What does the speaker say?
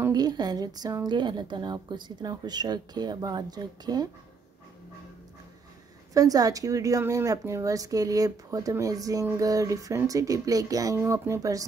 होंगे, खैरियत से होंगे। अल्लाह ताला आपको इसी तरह खुश रखे, आबाद रखे। फ्रेंड्स, आज की वीडियो में मैं अपने व्यूअर्स के लिए बहुत अमेजिंग डिफरेंट सी टिप लेके आई हूँ अपने पर्सनल।